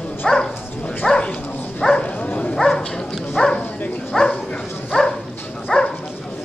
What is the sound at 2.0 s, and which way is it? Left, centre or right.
Dog, left.